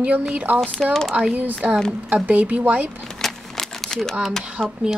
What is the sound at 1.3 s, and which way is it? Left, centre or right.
Speech, right.